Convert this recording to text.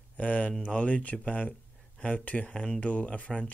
knowledge about how to handle a franchise.